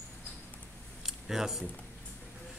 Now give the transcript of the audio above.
Es así.